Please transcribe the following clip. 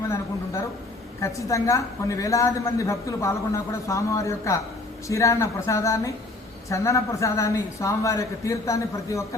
మంది అనుకుంటుంటారు. ఖచ్చితంగా కొన్ని వేలాది మంది భక్తులు పాల్గొన్నా కూడా స్వామివారి యొక్క క్షీరాన్న ప్రసాదాన్ని, చందన ప్రసాదాన్ని, స్వామివారి యొక్క తీర్థాన్ని ప్రతి ఒక్కరు.